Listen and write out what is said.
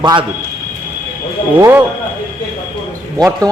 বাহাদুর। ও বর্তমান।